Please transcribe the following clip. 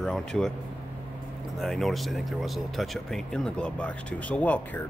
Around to it. And then I noticed I think there was a little touch-up paint in the glove box too, so well cared.